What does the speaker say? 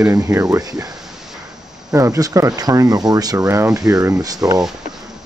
In here with you. Now I'm just going to turn the horse around here in the stall.